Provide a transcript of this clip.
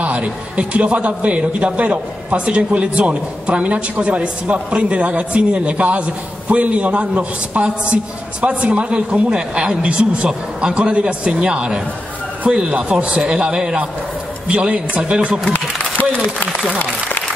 E chi lo fa davvero, chi davvero passeggia in quelle zone, tra minacce e cose varie, si va a prendere ragazzini nelle case, quelli non hanno spazi, spazi che magari il comune è in disuso, ancora deve assegnare. Quella forse è la vera violenza, il vero sopruso, quello è istituzionale.